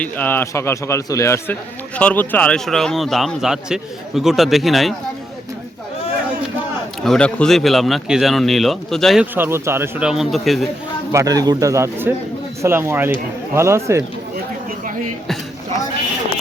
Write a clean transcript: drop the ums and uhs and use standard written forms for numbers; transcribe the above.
সকাল সকাল চলে আসছে। সর্বোচ্চ 250 টাকার মতো দাম যাচ্ছে। ওই গুড়টা দেখি নাই, ওটা খুঁজেই পেলাম না, কে যেন নিল। তো যাই হোক, সর্বোচ্চ 250 টাকার মতো কেজি বাটারি গুড়টা যাচ্ছে। আসসালামু আলাইকুম, ভালো আছেন?